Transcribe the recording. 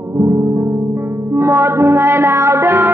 Một ngày nào đó.